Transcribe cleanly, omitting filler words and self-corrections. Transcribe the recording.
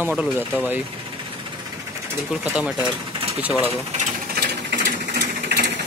Model हो जाता भाई, बिल्कुल ख़त्म है टायर पीछे वाला तो।